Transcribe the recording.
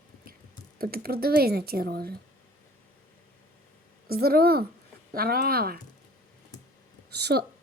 Ти продивись на ті рожі. Здорово. Здорово. Що?